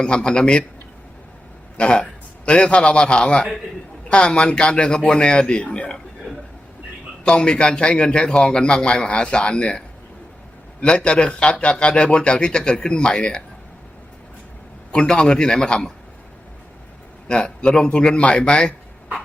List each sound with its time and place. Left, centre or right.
0.0 s a man's voice: centre
1.8 s a man's voice: left
6.3 s a sound: centre
7.3 s a man's voice: centre
14.9 s a man's voice: centre
17.2 s a man's voice: centre